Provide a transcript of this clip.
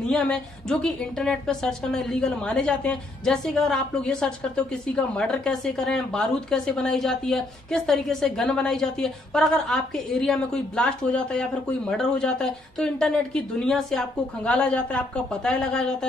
नियम है जो कि इंटरनेट पर सर्च करना इलीगल माने जाते हैं। जैसे कि अगर आप लोग ये सर्च करते हो किसी का मर्डर कैसे करें, बारूद कैसे बनाई जाती है, किस तरीके से गन बनाई जाती है, और अगर आपके एरिया में कोई ब्लास्ट हो जाता है या फिर कोई मर्डर हो जाता है तो इंटरनेट की दुनिया से आपको खंगाला जाता है, आपका पता लगाया जाता है।